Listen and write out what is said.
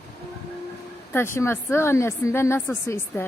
Taşıması annesinden nasıl su ister?